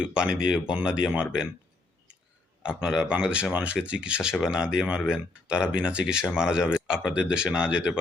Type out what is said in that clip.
পানি দিয়ে বন্যা দিয়ে মারবেন, আপনারা বাংলাদেশের মানুষকে চিকিৎসা সেবা না দিয়ে মারবেন, তারা বিনা চিকিৎসায় মারা যাবে, আপনাদের দেশে না যেতে।